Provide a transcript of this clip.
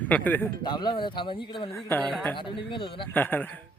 थांबला म्हणजे थांबा इकडे म्हणलं इकडे आठवणी विकत होतो ना.